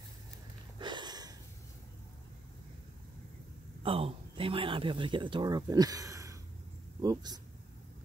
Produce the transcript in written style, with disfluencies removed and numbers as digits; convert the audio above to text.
Oh, they might not be able to get the door open. Oops.